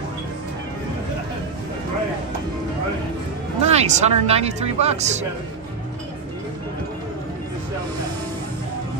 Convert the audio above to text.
Nice, 193 bucks.